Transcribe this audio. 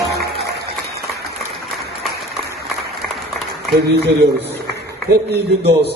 Tebrik ediyoruz. Hep iyi günde olsun.